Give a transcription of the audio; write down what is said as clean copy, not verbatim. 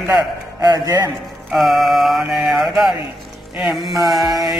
અંદર જેમ અને હળગાવી એમ.